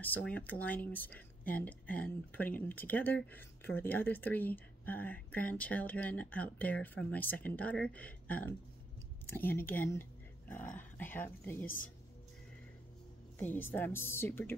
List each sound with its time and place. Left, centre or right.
0.0 s speech: centre
9.2 s a sound: left
9.5 s speech: centre
11.6 s a woman's voice: left
13.4 s speech: centre